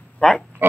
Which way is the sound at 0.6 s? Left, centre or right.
Right.